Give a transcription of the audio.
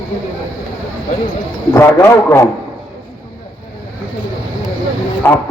জায়গাও কম।